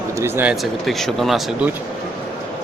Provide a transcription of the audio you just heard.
Відрізняється від тих, що до нас йдуть.